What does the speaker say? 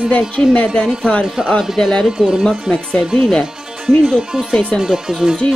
Dəki mədəni tarixi abidələri qorumaq məqsədi ilə 1989-cu.